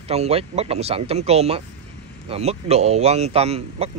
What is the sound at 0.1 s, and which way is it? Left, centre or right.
A man's voice, centre.